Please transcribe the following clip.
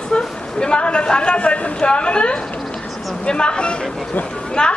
Wir machen das anders als im Terminal. Wir machen nach